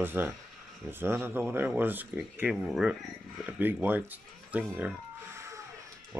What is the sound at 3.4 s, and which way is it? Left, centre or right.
Speech, right.